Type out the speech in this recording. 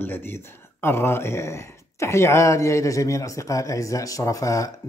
اللذيذ الرائع. تحية عالية إلى جميع الأصدقاء الأعزاء الشرفاء.